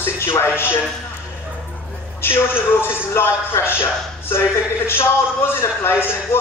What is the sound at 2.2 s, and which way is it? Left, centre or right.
Speech, left.